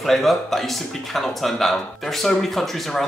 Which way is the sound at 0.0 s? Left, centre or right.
Centre.